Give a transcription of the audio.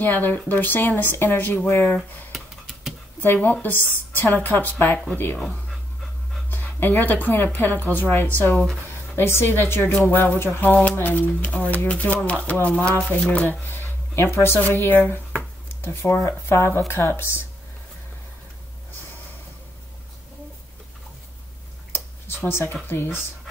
Yeah, they're seeing this energy where they want this Ten of Cups back with you. And you're the Queen of Pentacles, right? So they see that you're doing well with your home and or you're doing well in life, and you're the Empress over here, the 4, 5 of Cups. Just one second, please.